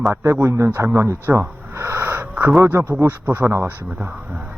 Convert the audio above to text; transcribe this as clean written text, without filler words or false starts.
맞대고 있는 장면이 있죠. 그걸 좀 보고 싶어서 나왔습니다.